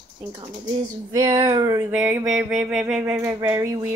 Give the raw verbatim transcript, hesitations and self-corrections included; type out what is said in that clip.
And comment. This is very, very, very, very, very, very, very, very, very weird.